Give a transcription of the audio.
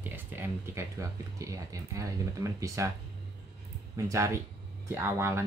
Di STM32 PDE HTML, teman-teman bisa mencari di awalan.